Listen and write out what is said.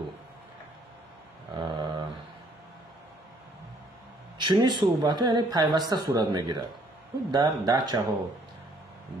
Чунин суҳбатҳо яъне пайваста сурат мегирад дар дачаҳо.